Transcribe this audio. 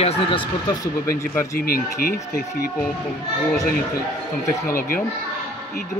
Przyjazny dla sportowców, bo będzie bardziej miękki w tej chwili po wyłożeniu tą technologią. I